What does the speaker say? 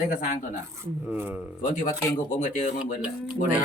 ได้ก็สร้างตัวน่ะ อืม สวนที่ว่าเก่งของผมก็เจอมาหมดแหละบ่ได้